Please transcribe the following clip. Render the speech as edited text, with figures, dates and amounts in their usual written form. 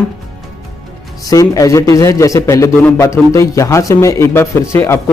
Same as it is है जैसे पहले दोनों बाथरूम थे। यहाँ से मैं एक बार फिर से आपको